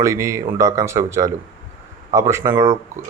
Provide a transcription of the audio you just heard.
ഇനി ഉണ്ടാക്കാൻ ശ്രമിച്ചാലും ആ പ്രശ്നങ്ങൾ.